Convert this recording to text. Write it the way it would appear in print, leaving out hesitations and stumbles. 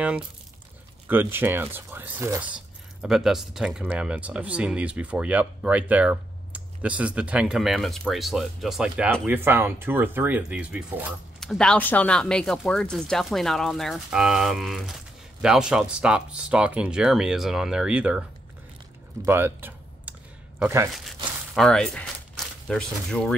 Good chance. What is this? I bet that's the 10 Commandments. I've seen these before. Yep, right there. This is the 10 Commandments bracelet. Just like that. We found 2 or 3 of these before. Thou shalt not make up words is definitely not on there. Thou shalt stop stalking Jeremy isn't on there either. But, okay. All right. There's some jewelry.